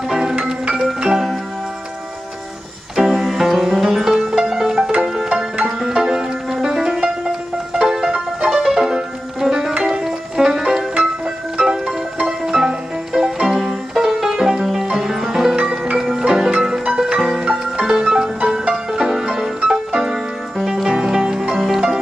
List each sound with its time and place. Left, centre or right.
0.5 s music: centre
3.0 s music: centre
13.5 s music: centre